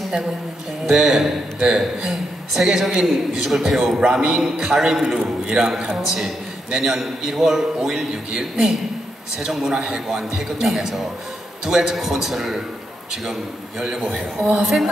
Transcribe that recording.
한다고 했는데. 네. 네. 세계적인 뮤지컬 배우 라민 카림루이랑 같이 내년 1월 5일, 6일 세종문화회관 태극장에서 듀엣 콘서트를 지금 열려고 해요. 와, 팬.